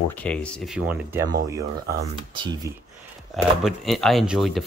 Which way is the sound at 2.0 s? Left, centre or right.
Centre.